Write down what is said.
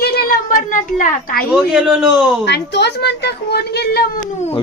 गेलेला अंबरनाथला काही. तो गेलेलो. आणि तोच म्हणता कोण गेला म्हणून.